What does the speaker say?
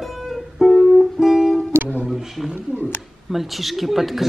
Мальчишки под